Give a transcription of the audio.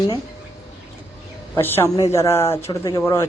বা সামনে যারা ছোট থেকে বড়।